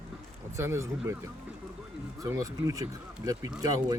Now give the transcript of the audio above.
Оце не згубити. Це у нас ключик для підтягування.